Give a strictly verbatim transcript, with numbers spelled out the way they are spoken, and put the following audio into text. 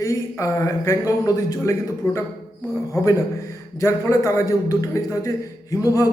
এই প্যাংগং নদীর জলে কিন্তু পুরোটা হবে না, যার ফলে তারা যে উদ্যোগটা নিয়েছে তা হচ্ছে হিমবাহ।